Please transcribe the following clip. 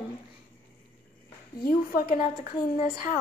You fucking have to clean this house.